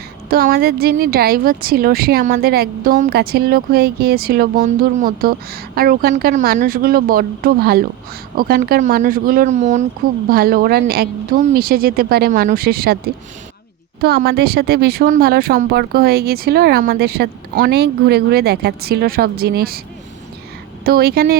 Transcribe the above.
তো আমাদের যিনি ড্রাইভার ছিল সে আমাদের একদম কাছের লোক হয়ে গিয়েছিল, বন্ধুর মতো। আর ওখানকার মানুষগুলো বড্ড ভালো, ওখানকার মানুষগুলোর মন খুব ভালো, ওরা একদম মিশে যেতে পারে মানুষের সাথে। তো আমাদের সাথে ভীষণ ভালো সম্পর্ক হয়ে গিয়েছিলো আর আমাদের সাথে অনেক ঘুরে ঘুরে দেখাচ্ছিল সব জিনিস। তো এখানে।